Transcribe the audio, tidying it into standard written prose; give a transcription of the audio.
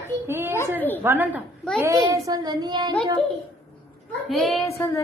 हे भन नि त, हे सोल्धनी। हे।